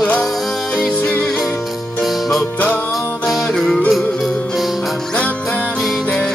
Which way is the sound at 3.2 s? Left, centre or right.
Centre.